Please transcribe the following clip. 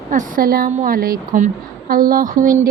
അസ്സലാമു അലൈക്കും. അള്ളാഹുവിന്റെ.